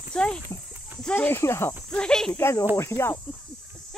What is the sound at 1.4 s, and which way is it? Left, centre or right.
Cricket, left.